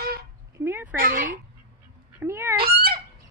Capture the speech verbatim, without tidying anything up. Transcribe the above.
Come here, Freddie. Come here.